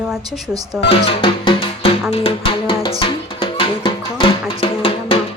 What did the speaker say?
আছো, সুস্থ আছো। আমিও ভালো আছি। এই দেখো, আজকে আমরা মা।